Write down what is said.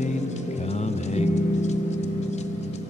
Coming.